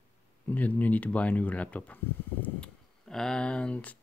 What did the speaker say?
You need to buy a new laptop. And